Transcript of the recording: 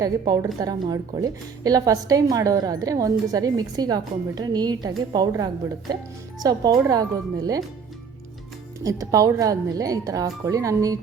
Powder ಥರ ಮಾಡ್ಕೊಳ್ಳಿ. ಇಲ್ಲ ಫಸ್ಟ್ ಟೈಮ್ ಮಾಡೋರಾದರೆ ಒಂದು ಸರಿ ಮಿಕ್ಸಿಗೆ ಹಾಕ್ಕೊಂಬಿಟ್ರೆ ನೀಟಾಗಿ ಪೌಡ್ರ್ ಆಗಿಬಿಡುತ್ತೆ. ಸೊ ಪೌಡ್ರ್ ಆಗೋದ್ಮೇಲೆ, ಪೌಡ್ರ್ ಆದಮೇಲೆ ಈ ಥರ ಹಾಕ್ಕೊಳ್ಳಿ. ನಾನು.